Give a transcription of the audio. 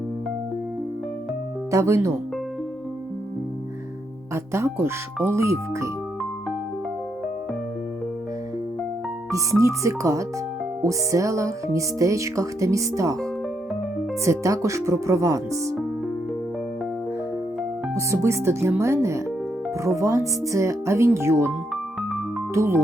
Та вино, а також оливки. Пісні цикад у селах, містечках та містах. Це також про Прованс. Особисто для мене Прованс – це Авіньйон, Тулон.